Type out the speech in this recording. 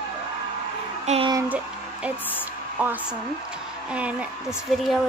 And it's awesome. And this video